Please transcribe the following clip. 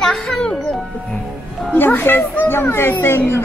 황금. 兩隻細人。